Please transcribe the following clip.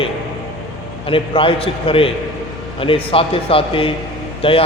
અને પ્રાયશ્ચિત કરે અને સાથે સાથે દયા.